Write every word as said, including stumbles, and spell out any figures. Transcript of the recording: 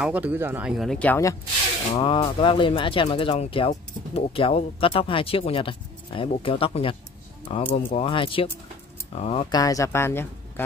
Các thứ giờ nó ảnh hưởng đến kéo nhá. Đó, các bác lên mã cho em là cái dòng kéo, bộ kéo cắt tóc hai chiếc của Nhật này. Đấy, bộ kéo tóc của Nhật. Đó, gồm có hai chiếc. Đó, Kai Japan nhá.